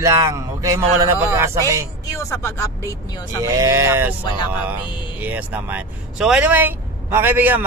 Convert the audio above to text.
Lang. Huwag kayong mawala ng pag-asa, may. Thank you sa pag-update nyo sa Maynila kung wala kami. Yes naman. So anyway, mga kaibigan,